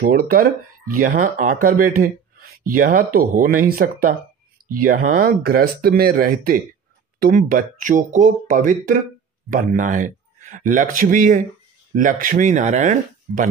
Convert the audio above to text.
छोड़कर यहां आकर बैठे, यह तो हो नहीं सकता। यहां गृहस्थ में रहते तुम बच्चों को पवित्र बनना है। लक्ष्य भी है, लक्ष्मी नारायण बनना।